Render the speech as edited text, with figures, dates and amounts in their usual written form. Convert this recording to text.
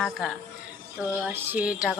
ঢাকা। তো আসছি।